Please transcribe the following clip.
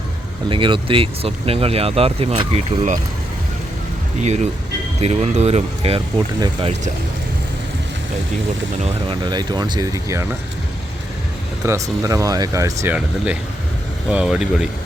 അല്ലെങ്കിൽ ഒത്തിരി സ്വപ്നങ്ങൾ യാഥാർത്ഥ്യമാക്കിയിട്ടുള്ള ഈ ഒരു തിരുവനന്തപുരം എയർപോർട്ടിന്റെ കാഴ്ച. ലൈറ്റിംഗ് കൊടുത്ത് മനോഹരമാണ്. ലൈറ്റ് ഓൺ ചെയ്തിരിക്കുകയാണ്. എത്ര സുന്ദരമായ കാഴ്ചയാണിതല്ലേ! വാ, അടിപൊളി.